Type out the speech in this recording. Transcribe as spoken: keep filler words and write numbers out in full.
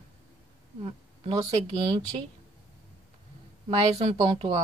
No seguinte, mais um ponto alto.